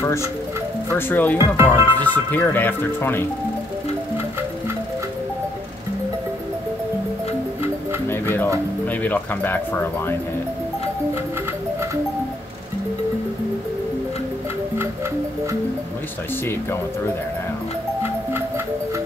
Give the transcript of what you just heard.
First real unicorn disappeared after 20. Maybe it'll come back for a line hit. At least I see it going through there now.